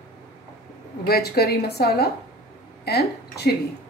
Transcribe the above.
veg curry masala and chili.